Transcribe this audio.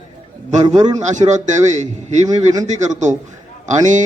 भरभरून आशीर्वाद द्यावे ही मी विनंती करतो. आणि.